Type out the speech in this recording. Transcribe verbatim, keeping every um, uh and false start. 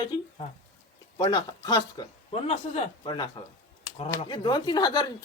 हा. पन्नास खास कर. पन्नास हजार. पन्नास हजार. करावं हे दोन तीन हजार.